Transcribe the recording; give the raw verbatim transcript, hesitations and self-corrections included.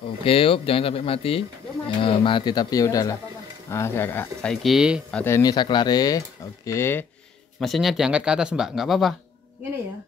Oke, up, jangan sampai mati. Ya, mati tapi ya udahlah. Ah, saiki pateni saklare. Oke. Mesinnya diangkat ke atas, Mbak, nggak apa-apa. Gini ya.